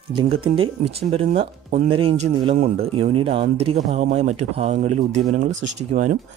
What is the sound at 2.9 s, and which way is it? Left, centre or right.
Speech, right.